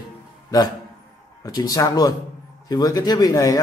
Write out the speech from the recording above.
Đây, nó chính xác luôn. Thì với cái thiết bị này.